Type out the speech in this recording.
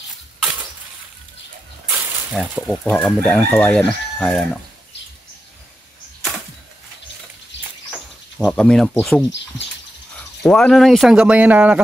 Ayan po, kukuha kami daan ng kawayan. Oh. Ayan oh. Kuha kami ng pusog. Kuha na ng isang gamay na.